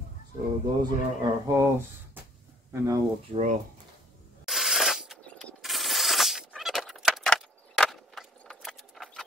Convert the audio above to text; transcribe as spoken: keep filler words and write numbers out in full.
So those are our holes, and now we'll drill.